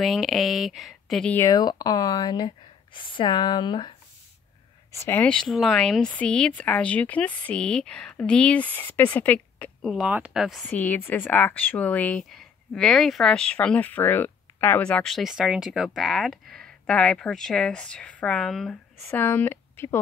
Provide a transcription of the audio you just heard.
Doing a video on some Spanish lime seeds. As you can see, these specific lot of seeds is actually very fresh from the fruit that was actually starting to go bad that I purchased from some people.